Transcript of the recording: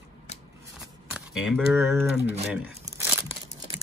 Amber Mammoth.